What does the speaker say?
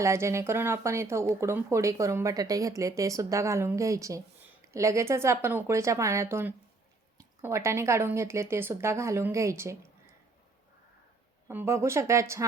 जेणेकरून आपण इथं उकडून फोडी करून बटाटे घेतले ते सुद्धा घालून घ्यायचे. लगेचच आपण उकळीच्या पाण्यातून वाटाणे काढून घेतले ते सुद्धा घालून घ्यायचे. बघू शकता छान.